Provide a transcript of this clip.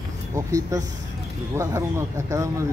Hojitas, les voy a dar uno a cada uno de